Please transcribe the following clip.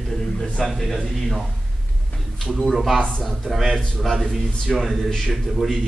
Per il versante casilino il futuro passa attraverso la definizione delle scelte politiche.